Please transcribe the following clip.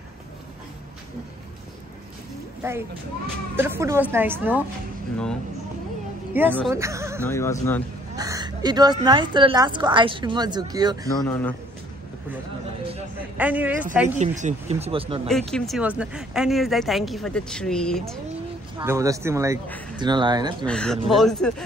दाइ, तर food was nice, no? No. Yes, food. No, it was not. It was nice, तर लास्टको आइसक्रिममा झुक्यो। No. The food was not nice. Anyways, thank you. Kimchi was not nice. A, kimchi was not. Anyways, Dai, thank you for the treat. जबरजस्ती मलाई दिन लागेन तिमीहरू। भाउजू।